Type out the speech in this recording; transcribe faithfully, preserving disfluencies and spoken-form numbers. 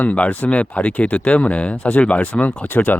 말씀의 바리케이드 때문에 사실 말씀은 거칠잖아요.